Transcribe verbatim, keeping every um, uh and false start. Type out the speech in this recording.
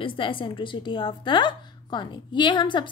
Is the eccentricity of the conic. ये हम सबसे।